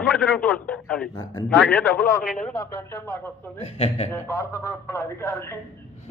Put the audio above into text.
తిరుగుతూ ఉంటా. అది అంతే. నాకే డబ్బులు అవసరం లేదు, నా పెన్షన్ నాకు వస్తుంది, నేను భారత ప్రభుత్వ అధికారిని.